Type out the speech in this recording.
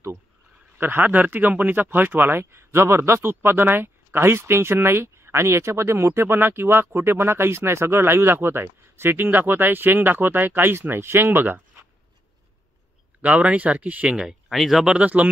तर हा धरती कंपनीचा फर्स्टवाला आहे. जबरदस्त उत्पादन आहे, काहीच टेन्शन नाही आणि याच्यामध्ये मोठेपणा किंवा खोटेपणा काहीच नाही. सगळं लाईव्ह दाखवत आहे, सेटिंग दाखवत आहे, शेंग दाखवत आहे, काहीच नाही. शेंग बघा, गावरानीसारखी शेंग आहे आणि जबरदस्त लंबी.